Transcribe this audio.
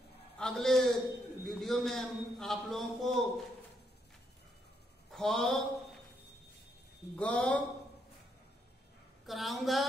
अगले वीडियो में आप लोगों को ख ग कराऊंगा।